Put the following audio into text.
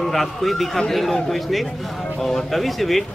रात को ही दिखा था इन लोगों को स्नेक और तभी से वेट।